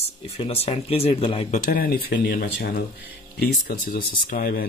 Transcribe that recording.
If you understand, please hit the like button, and if you're new on my channel, please consider subscribe. And